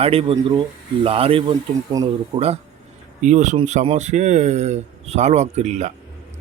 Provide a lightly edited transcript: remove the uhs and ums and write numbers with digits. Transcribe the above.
ಗಾಡಿ ಬಂದರೂ, ಲಾರಿ ಬಂದು ತುಂಬ್ಕೊಂಡೋದ್ರು ಕೂಡ ಈ ಒಂದು ಸಮಸ್ಯೆ ಸಾಲ್ವ್ ಆಗ್ತಿರಲಿಲ್ಲ.